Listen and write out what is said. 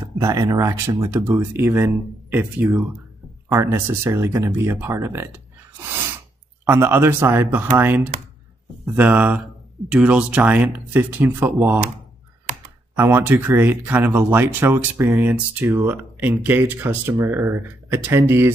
That interaction with the booth, even if you aren't necessarily going to be a part of it. On the other side, behind the Doodlz giant 15-foot wall, I want to create kind of a light show experience to engage customer or attendees.